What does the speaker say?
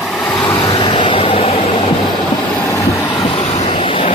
(no speech)